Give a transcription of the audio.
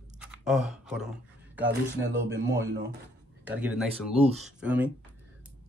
Oh, hold on. Gotta loosen it a little bit more, you know. Gotta get it nice and loose, feel me?